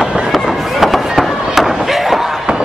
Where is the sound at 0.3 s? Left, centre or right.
Centre.